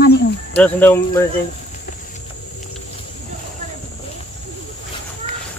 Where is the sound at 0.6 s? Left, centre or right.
Centre.